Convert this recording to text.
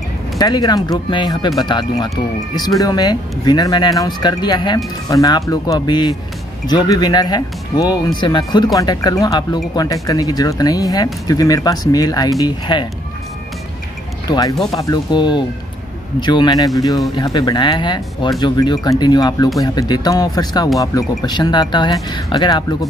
Telegram group में यहाँ पे बता दूंगा। तो इस वीडियो में विनर मैंने अनाउंस कर दिया है और मैं आप लोगों को अभी जो भी विनर है वो उनसे मैं खुद कांटेक्ट कर लूँगा, आप लोगों को कांटेक्ट करने की ज़रूरत नहीं है क्योंकि मेरे पास मेल आईडी है। तो I hope आप लोगों को जो मैंने वीडियो यहाँ पे बनाया है और जो वीडियो कंटिन्यू आप लोगों को यहाँ पे देता हूँ ऑफर्स का, वो आप लोगों को पसंद आता है। अगर आप लोगों को